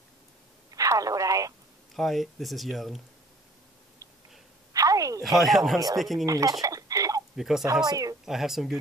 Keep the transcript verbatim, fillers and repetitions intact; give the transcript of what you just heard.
Hallo, det er Hi, this is Jørn. Hi. Hello, Hi, and I'm Jørn. Speaking English because I have some, How are you? I have some good.